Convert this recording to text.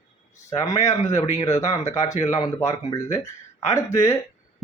செம்மையாக இருந்தது அப்படிங்கிறது தான் அந்த காட்சிகள்லாம் வந்து பார்க்கும் பொழுது. அடுத்து.